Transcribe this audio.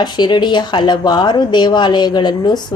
ಶಿರಡಿಯ ಹಲವಾರು ದೇವಾಲಯಗಳನ್ನು.